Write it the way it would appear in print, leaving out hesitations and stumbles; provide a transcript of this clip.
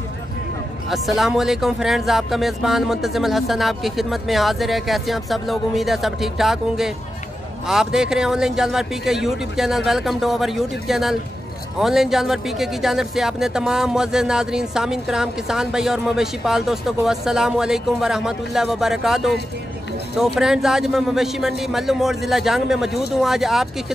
अस्सलाम वालेकुम फ्रेंड्स, आपका मेज़बान मुंतज़िम हसन आपकी खिदमत में हाजिर है। कैसे हैं आप सब लोग? उम्मीद है सब ठीक ठाक होंगे। आप देख रहे हैं ऑनलाइन जानवर PK YouTube channel. Welcome to our YouTube channel online जानवर पीके की जानिब से अपने तमाम मुअज़्ज़िज़ नाज़रीन, सामीन कराम, किसान भाई और मवेशी पाल दोस्तों को अस्सलाम वालेकुम व रहमतुल्लाहि व बरकातुहू। तो फ्रेंड्स, आज मैं मवेशी मंडी मल्लू मोड़ ज़िला झंग में मौजूद हूँ। आज आपकी।